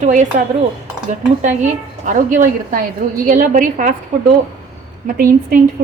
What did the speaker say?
ವಯಸ್ಸಾದರೂ ಗಟ್ಟಿಮುಟ್ಟಾಗಿ ಆರೋಗ್ಯವಾಗಿರ್ತಾ ಇದ್ರು. ಈಗೆಲ್ಲ ಬರೀ ಫಾಸ್ಟ್ ಫುಡ್ಡು ಮತ್ತು ಇನ್ಸ್ಟೆಂಟ್.